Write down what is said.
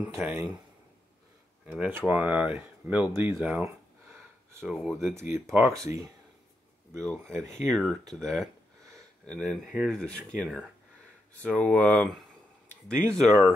Tang, and that's why I milled these out so that the epoxy will adhere to that. And then here's the Skinner. So these are